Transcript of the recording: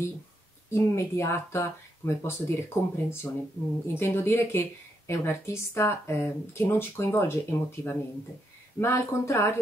Immediata, come posso dire, comprensione. Intendo dire che è un artista che non ci coinvolge emotivamente, ma al contrario.